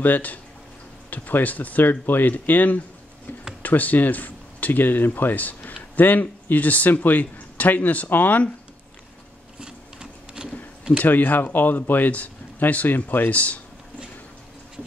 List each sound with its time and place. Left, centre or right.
0.0 s a man's voice: left
9.6 s printer: centre
11.0 s a man's voice: left
13.3 s speech: left